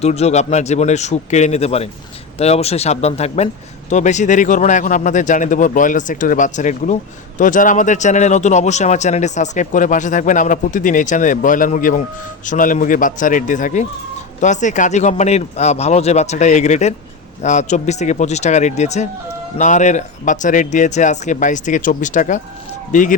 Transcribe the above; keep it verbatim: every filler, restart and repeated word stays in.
দুর্যোগ আপনার জীবনের সুখ কেড়ে নিতে পারে, তাই অবশ্যই সাবধান থাকবেন। তো বেশি দেরি করবো না, এখন আপনাদের জানিয়ে দেবো ব্রয়লার সেক্টরের বাচ্চা রেটগুলো। তো যারা আমাদের চ্যানেলে নতুন, অবশ্যই আমার চ্যানেলটি সাবস্ক্রাইব করে পাশে থাকবেন। আমরা প্রতিদিন এই চ্যানেলে ব্রয়লার মুরগি এবং সোনালী মুরগির বাচ্চা রেট দিয়ে থাকি। তো আজকে কাজী কোম্পানির ভালো যে বাচ্চাটা এ গ্রেডের চব্বিশ থেকে পঁচিশ টাকা রেট দিয়েছে। নাহারের বাচ্চা রেট দিয়েছে আজকে বাইশ থেকে চব্বিশ টাকা। বি।